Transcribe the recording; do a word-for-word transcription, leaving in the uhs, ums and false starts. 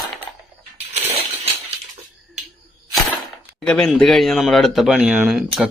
ഒക്കെ വെന്ത് കഴിഞ്ഞാൽ നമ്മുടെ അടുത്ത പണിയാണ്.